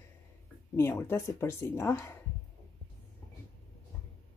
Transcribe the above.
Mjalta si përzina.